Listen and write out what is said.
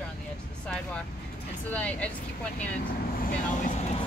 On the edge of the sidewalk. And so then I just keep one hand, again, always.